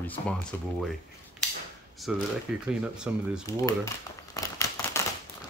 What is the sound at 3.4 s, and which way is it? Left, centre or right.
Speech, centre.